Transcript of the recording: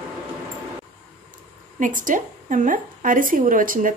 next நம்ம அரிசி ஊற வச்சிருந்த